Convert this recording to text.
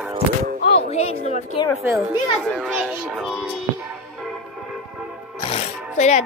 Oh, heck no, my camera fell. They got 2K18. Play that.